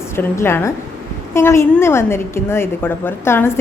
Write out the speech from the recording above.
റെസ്റ്റോറൻറ്റിലാണ് ഞങ്ങൾ ഇന്ന് വന്നിരിക്കുന്നത്. ഇത് കുടപ്പുറത്താണ്.